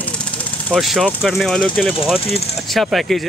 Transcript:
और शौक़ करने वालों के लिए बहुत ही अच्छा पैकेज है।